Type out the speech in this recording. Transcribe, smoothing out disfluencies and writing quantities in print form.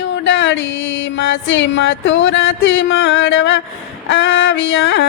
ઉડાડી, માસી મથુરાથી મળવા આવ્યા.